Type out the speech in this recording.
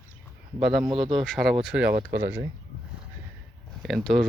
বাদাম মূলত সারা বছরই আবাদ করা যায়, কিন্তু।